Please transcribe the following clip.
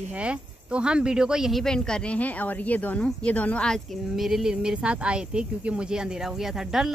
है। तो हम वीडियो को यहीं पे एंड कर रहे हैं। और ये दोनों आज मेरे साथ आए थे क्योंकि मुझे अंधेरा हो गया था, डर।